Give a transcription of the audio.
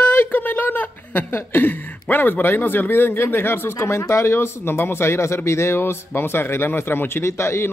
Comelona! Bueno, pues por ahí no se olviden en dejar sus comentarios. Nos vamos a ir a hacer videos. Vamos a arreglar nuestra mochilita y